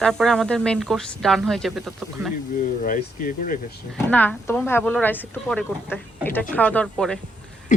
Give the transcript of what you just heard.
তারপরে আমাদের main course ডান হয়ে যাবে ততক্ষণে। রাইস কি এ করে রেখেছে? না, তোমার ভাই বললো রাইস একটু পরে করতে, এটা খাওয়া দাওয়ার পরে।